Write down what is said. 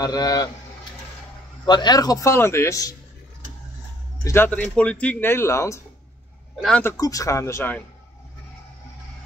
Maar wat erg opvallend is, is dat er in politiek Nederland een aantal coups gaande zijn.